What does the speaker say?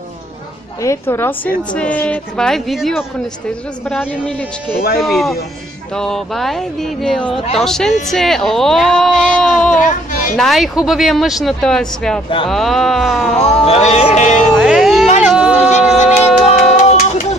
Ето, Росенце, това е видео, ако не сте разбрали, милички. Това е видео. Това е видео. Тошенце, о, най-хубавия мъж на този свят. Да.